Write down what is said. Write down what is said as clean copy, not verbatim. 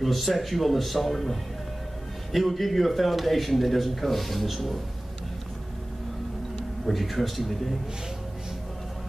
He will set you on the solid rock. He will give you a foundation that doesn't come from this world. Would you trust Him today?